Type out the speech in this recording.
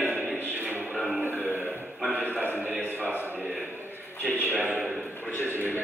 Ați venit și ne bucurăm că manifestați interes față de ceea ce procesele.